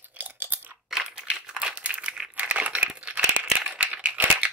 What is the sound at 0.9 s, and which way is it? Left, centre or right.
Crumpling, centre.